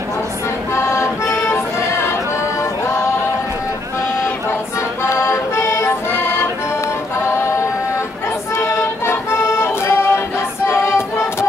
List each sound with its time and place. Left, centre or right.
0.7 s accordion: left
5.0 s music: left
8.5 s music: left